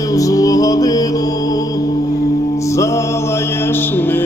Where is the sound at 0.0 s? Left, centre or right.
Left.